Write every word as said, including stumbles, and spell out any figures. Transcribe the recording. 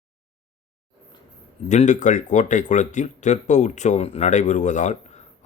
திண்டுக்கல் கோட்டை குளத்தில் தெப்ப உற்சவம் நடைபெறுவதால்.